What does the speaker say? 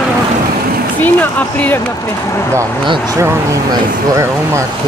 Fina, a prirodna prehrana. Da, znači oni imaju svoje umake.